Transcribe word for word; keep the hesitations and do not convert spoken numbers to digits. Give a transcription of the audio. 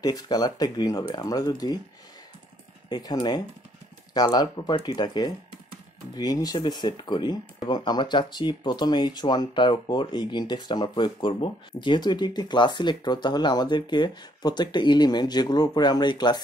Text কালারটা green হবে। আমরা যদি এখানে কালার প্রপার্টিটাকে গ্রিন হিসেবে সেট করি এবং আমরা চাচ্ছি প্রথমে এইচ ওয়ানটার উপর এই গ্রিন টেক্সট আমরা প্রয়োগ করব। যেহেতু এটি একটি ক্লাস সিলেক্টর, তাহলে আমাদেরকে প্রত্যেকটা এলিমেন্ট যেগুলোর উপরে আমরা এই ক্লাস